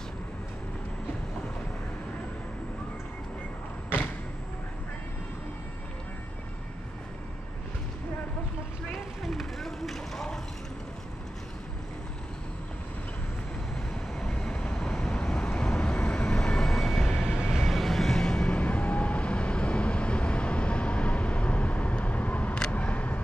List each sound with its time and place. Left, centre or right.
9.2 s vehicle: centre
14.2 s vehicle: centre
17.5 s vehicle: centre
18.5 s vehicle: left
22.7 s a sound: left